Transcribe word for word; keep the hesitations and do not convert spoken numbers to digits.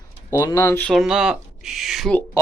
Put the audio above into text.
Ondan sonra şu.